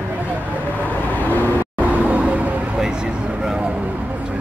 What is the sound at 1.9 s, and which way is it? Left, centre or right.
Vehicle, right.